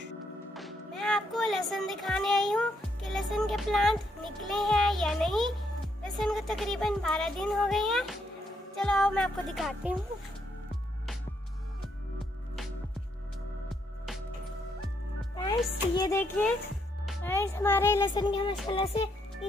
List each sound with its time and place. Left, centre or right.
0.6 s a child's voice: centre
13.7 s music: centre
15.3 s speech: centre